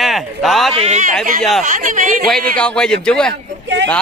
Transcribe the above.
Đó thì hiện tại bây giờ quay đi con, quay giùm chú á. Đó.